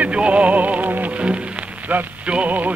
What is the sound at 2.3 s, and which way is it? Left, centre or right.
Music, right.